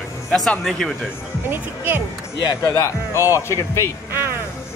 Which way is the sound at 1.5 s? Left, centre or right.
Right.